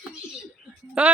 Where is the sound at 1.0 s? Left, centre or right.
Right.